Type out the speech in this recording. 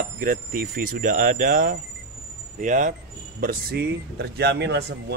Upgrade TV sudah ada, lihat, bersih, terjamin lah semua.